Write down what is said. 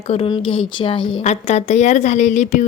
करून घ्यायची आहे. आता तयार झालेली प्युरी.